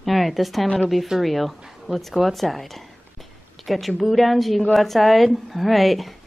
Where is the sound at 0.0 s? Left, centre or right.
Centre.